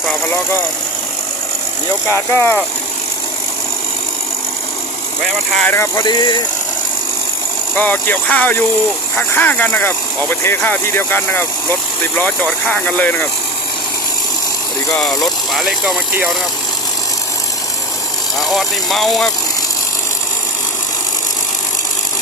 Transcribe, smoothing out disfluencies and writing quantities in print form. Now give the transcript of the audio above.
สาวพะเลาะก็ มีโอกาสก็ แวะมาถ่ายนะครับ พอดี ก็เกี่ยวข้าวอยู่ข้างๆกันนะครับ ออกไปเทข้าวที่เดียวกันนะครับรถ10 ล้อจอดข้างกันเลยนะครับ พอดีก็รถฝาเล็กก็มาเกี่ยวนะครับ อาออดนี่เมาครับ